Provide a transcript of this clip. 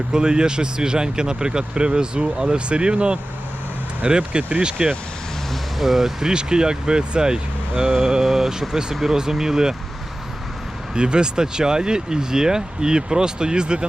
Коли є щось свіженьке, наприклад, привезу, але все рівно рибки трішки якби цей, щоб ви собі розуміли, і вистачає, і є, і просто їздити.